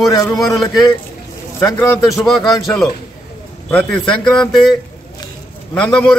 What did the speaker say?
అభిమానులకి సంక్రాంతి శుభాకాంక్షలు. ప్రతి సంక్రాంతి నందమూరి.